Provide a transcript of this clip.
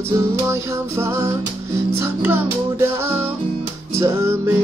จะลอยข้ามฟ้า ท่ามกลางหมู่ดาว จะไม่